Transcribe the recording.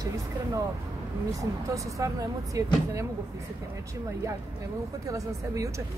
Iskreno, mislim, to su stvarno emocije koje se ne mogu opisati rečima. Ja, evo, uhvatila sam sebe juče.